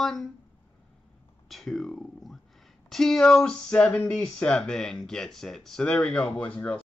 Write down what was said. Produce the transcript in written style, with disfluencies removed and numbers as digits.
1, 2. TO77 gets it. So there we go, boys and girls.